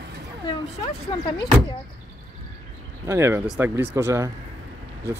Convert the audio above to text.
To ja mam wsiąść? Mam tam iść czy jak? No nie wiem, to jest tak blisko, że w